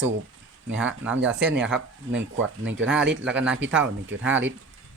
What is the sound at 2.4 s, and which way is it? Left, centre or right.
Speech, right.